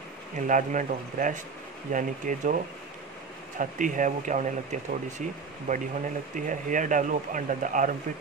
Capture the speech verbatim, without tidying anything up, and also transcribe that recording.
Enlargement of breast, यानी कि जो छाती है वो क्या होने लगती है, थोड़ी सी बड़ी होने लगती है। Hair develop under the armpit.